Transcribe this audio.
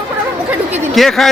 মুখে ঢুকিয়ে দিল। কে খায়?